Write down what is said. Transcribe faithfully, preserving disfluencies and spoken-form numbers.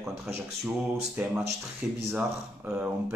Contre Ajaccio, c'était un match très bizarre. Euh, on